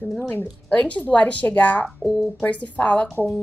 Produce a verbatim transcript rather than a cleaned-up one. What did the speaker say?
Filme, não lembro. Antes do Ares chegar, o Percy fala com